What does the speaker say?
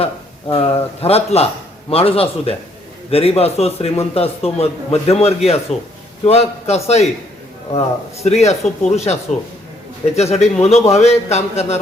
थरातला माणूस असू द्या, गरीब असो, श्रीमंत असो, मध्यमवर्गीय असो किंवा कसाही स्त्री असो, पुरुष असो, याच्यासाठी मनोभावे काम करणारा.